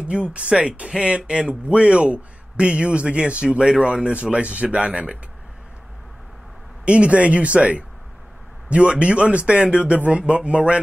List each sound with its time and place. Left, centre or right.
0.0 s a man's voice: right
6.8 s a man's voice: right